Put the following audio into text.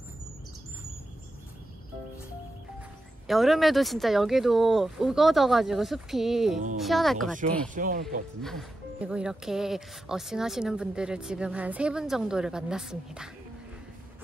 여름에도 진짜 여기도 우거져가지고 숲이 시원할 것 같아. 시원할 것 같은데. 그리고 이렇게 어싱하시는 분들을 지금 한 3분 정도를 만났습니다.